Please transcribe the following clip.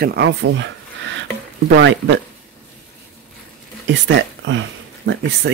Awful bright, but it's that, let me see.